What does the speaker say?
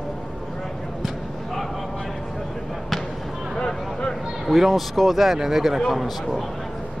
We don't score that, and they're going to come and score.